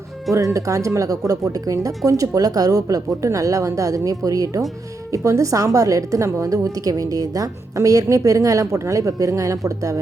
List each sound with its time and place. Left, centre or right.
0.3 s a woman's voice: right